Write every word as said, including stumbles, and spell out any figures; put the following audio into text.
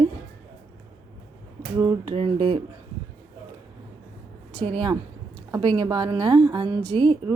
Root ரெண்டு. சரியா? அப்போ இங்கே பாருங்கள், அஞ்சு.